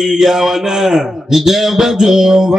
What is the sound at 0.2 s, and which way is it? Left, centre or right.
A man's voice, centre.